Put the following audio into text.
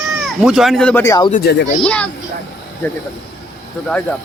હું જોવાની જતો બટી આવજો, જે જે કરી, જે જે કરી. તો ગાઈઝ.